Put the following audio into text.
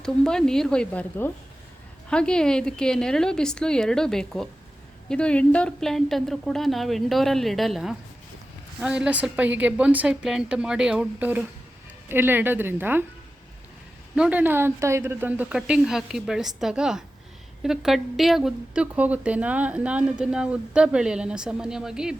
ತುಂಬ ನೀರು ಹೊಯ್ಬಾರ್ದು. ಹಾಗೆ ಇದಕ್ಕೆ ನೆರಳು ಬಿಸಿಲು ಎರಡೂ ಬೇಕು. ಇದು ಇಂಡೋರ್ ಪ್ಲ್ಯಾಂಟ್ ಅಂದರೂ ಕೂಡ ನಾವು ಇಂಡೋರಲ್ಲಿ ಇಡಲ್ಲ. ನಾನೆಲ್ಲ ಸ್ವಲ್ಪ ಹೀಗೆ ಬೋನ್ಸೈ ಪ್ಲ್ಯಾಂಟ್ ಮಾಡಿ ಔಟ್ಡೋರು ಎಲ್ಲ ಇಡೋದ್ರಿಂದ ನೋಡೋಣ ಅಂತ ಇದ್ರದ್ದೊಂದು ಕಟ್ಟಿಂಗ್ ಹಾಕಿ ಬೆಳೆಸಿದಾಗ ಇದು ಕಡ್ಡಿಯಾಗಿ ಉದ್ದಕ್ಕೆ ಹೋಗುತ್ತೆ. ನಾನು ಅದನ್ನು ಉದ್ದ ಬೆಳೆಯಲ್ಲ, ನಾನು ಸಾಮಾನ್ಯವಾಗಿ.